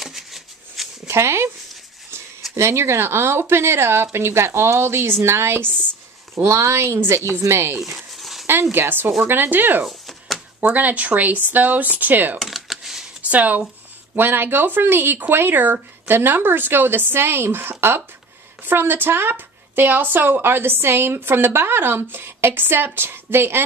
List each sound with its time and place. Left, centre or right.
0.0 s shuffling cards: centre
1.0 s speech: right
2.5 s speech: right
8.2 s dog: centre
8.7 s speech: right
9.8 s a sound: centre
10.6 s speech: right
12.4 s computer keyboard: centre
13.3 s speech: right